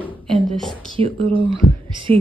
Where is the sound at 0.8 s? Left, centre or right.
Centre.